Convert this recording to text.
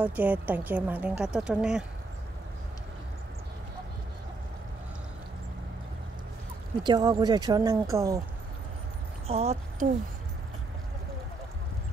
Chế tặng chế mà đến cái tốt cho nè. Cho cô cho năng cầu ó tu.